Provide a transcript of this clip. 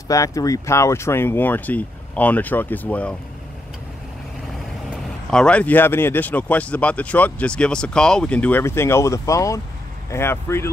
Factory powertrain warranty on the truck as well. All right, if you have any additional questions about the truck, just give us a call. We can do everything over the phone and have free